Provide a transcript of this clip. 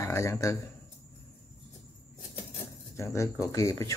អញ្ចឹងទៅក៏គេប្រ